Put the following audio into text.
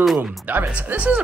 Boom. This is a